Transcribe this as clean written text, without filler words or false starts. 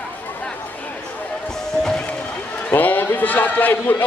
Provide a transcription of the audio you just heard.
Oh, wie verslaat Kleiboer?